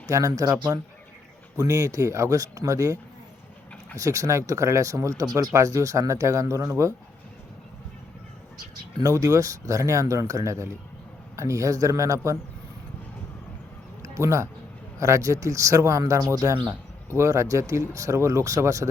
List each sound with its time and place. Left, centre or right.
0.1 s speech: right
9.1 s speech: right
14.0 s a sound: right
14.9 s speech: right